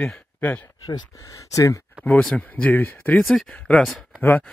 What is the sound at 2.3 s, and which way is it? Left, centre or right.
Speech, centre.